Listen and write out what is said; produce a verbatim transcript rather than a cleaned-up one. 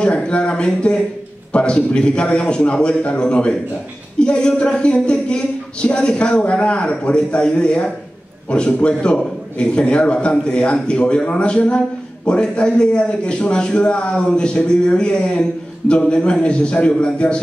Claramente, para simplificar, digamos, una vuelta a los noventa. Y hay otra gente que se ha dejado ganar por esta idea, por supuesto, en general bastante antigobierno nacional, por esta idea de que es una ciudad donde se vive bien, donde no es necesario plantearse